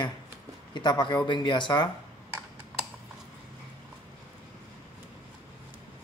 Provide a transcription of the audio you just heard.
Kita pakai obeng biasa.